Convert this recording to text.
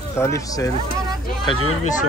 तालिफ cell खजूर भी।